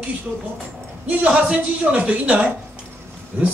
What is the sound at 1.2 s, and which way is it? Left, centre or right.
A man's voice, right.